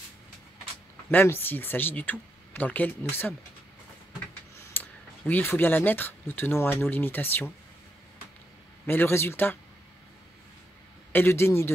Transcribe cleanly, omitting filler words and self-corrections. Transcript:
Même s'il s'agit du tout dans lequel nous sommes. Oui, il faut bien l'admettre, nous tenons à nos limitations. Mais le résultat est le déni de